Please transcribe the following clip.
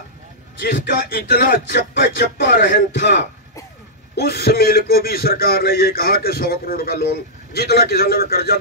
जिसका इतना चप्पा चप्पा रहन था, उस मिल को भी सरकार ने ये कहा कि 100 करोड़ का लोन, जितना किसानों का कर्जा।